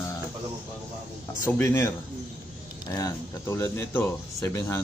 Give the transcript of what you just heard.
Souvenir. Ayan, katulad nito, 700.